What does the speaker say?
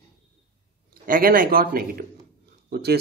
Again I got negative, which is